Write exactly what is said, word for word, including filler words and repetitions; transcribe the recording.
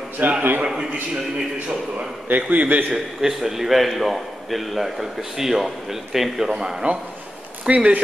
Già una quindicina di metri sotto, eh? E qui invece questo è il livello del calpestio del Tempio Romano. Qui invece